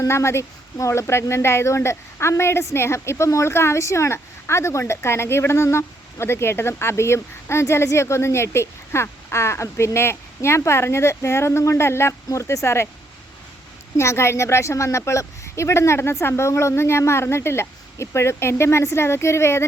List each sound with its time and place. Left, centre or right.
0.0 s speech: left
13.9 s speech: left